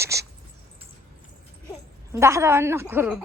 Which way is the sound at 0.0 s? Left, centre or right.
Centre.